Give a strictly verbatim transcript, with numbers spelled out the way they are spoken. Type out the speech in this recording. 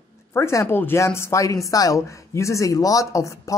For example, Jam's fighting style uses a lot of